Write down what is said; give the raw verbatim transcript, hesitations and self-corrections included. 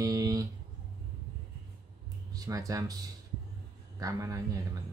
Ini semacam keamanannya ya teman-teman.